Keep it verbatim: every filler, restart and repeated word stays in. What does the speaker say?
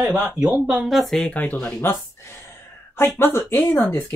えはよんばんが正解となります。はい。まず A なんですけ